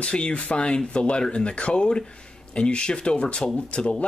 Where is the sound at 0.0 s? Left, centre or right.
Left.